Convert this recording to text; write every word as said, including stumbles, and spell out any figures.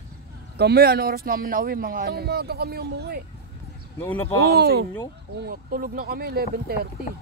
Kami, ano oras namin nauwi? Mga ano? Ang umaga kami umuwi. Nauna pa kami sa inyo. Oo, tulog na kami, eleven thirty.